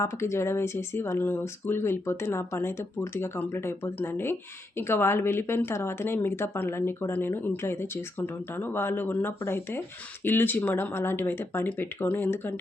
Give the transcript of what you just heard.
పాపకి జడ వేసేసి వాళ్ళు స్కూల్కి వెళ్ళిపోతే నా పని అయితే పూర్తిగా కంప్లీట్ అయిపోతుందండి. ఇంకా వాళ్ళు వెళ్ళిపోయిన తర్వాతనే మిగతా పనులన్నీ కూడా నేను ఇంట్లో అయితే చేసుకుంటూ ఉంటాను. వాళ్ళు ఉన్నప్పుడైతే ఇల్లు చిమ్మడం అలాంటివి అయితే పని పెట్టుకోను. ఎందుకంటే.